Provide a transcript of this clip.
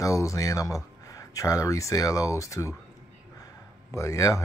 those in. I'm gonna try to resell those too. But yeah,